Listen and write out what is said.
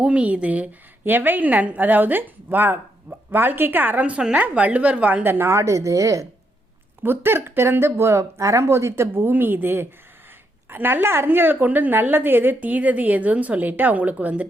பூமி இது. எவை அதாவது வாழ்க்கைக்கு அறம் சொன்ன வள்ளுவர் வாழ்ந்த நாடு இது. புத்தர் பிறந்து அறம்போதித்த பூமி இது. நல்ல அறிஞர்கள் கொண்டு நல்லது எது தீதது எதுன்னு சொல்லிட்டு அவங்களுக்கு வந்துட்டு.